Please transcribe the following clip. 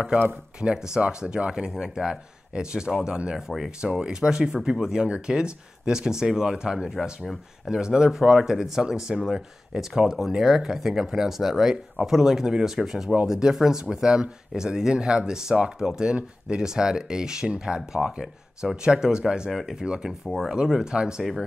Up, connect the socks to the jock, anything like that. It's just all done there for you. So especially for people with younger kids, this can save a lot of time in the dressing room. And there's another product that did something similar. It's called Oneiric. I think I'm pronouncing that right. I'll put a link in the video description as well. The difference with them is that they didn't have this sock built in. They just had a shin pad pocket. So check those guys out if you're looking for a little bit of a time saver.